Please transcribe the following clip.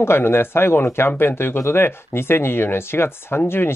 今回のね、最後のキャンペーンということで、2020年4月30日。